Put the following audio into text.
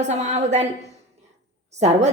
സമാവൃതൻ. സർവ.